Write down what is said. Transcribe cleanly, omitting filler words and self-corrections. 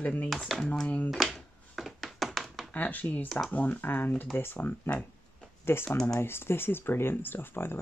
In these annoying, I actually use that one and this one. No, this one the most. This is brilliant stuff, by the way.